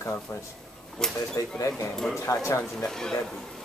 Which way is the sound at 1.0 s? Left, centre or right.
Centre.